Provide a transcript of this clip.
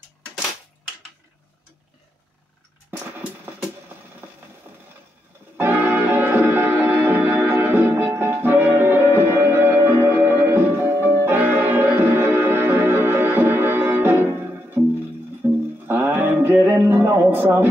I'm getting lonesome.